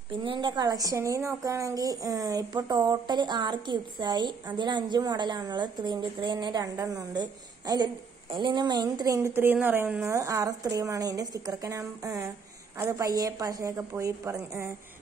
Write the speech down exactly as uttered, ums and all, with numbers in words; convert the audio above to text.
പിന്നെ എന്റെ കളക്ഷനിൽ നോക്കുകയാണെങ്കിൽ ഇപ്പോൾ ടോട്ടൽ ആറ് ക്യൂബ്സായി. അതിൽ അഞ്ച് മോഡലാണുള്ളത്. Three into three തന്നെ രണ്ടെണ്ണം ഉണ്ട്. അതിൽ അതിൽ main three into three എന്ന് പറയുന്നത് ആർ എസ് ത്രീയുമാണ്. ഇതിന്റെ സ്റ്റിക്കറൊക്കെ ഞാൻ അത് പയ്യെ പശയൊക്കെ പോയി പറഞ്ഞ്.